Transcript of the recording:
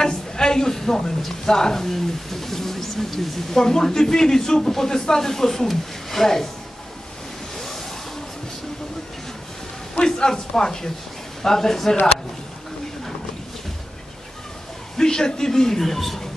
Est eius nomen? Sara. Quam multi vivi sub potestate tua sunt? Tres. Quis ars faciet? Faber Ferrari. Licet tibi ille.